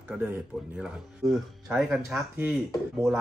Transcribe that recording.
ก็ด้วยเหตุผลนี้แหละครับคือใช้คันชักที่โบราณ